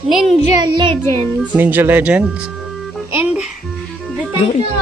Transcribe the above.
Ninja Legends. Ninja Legends? And the title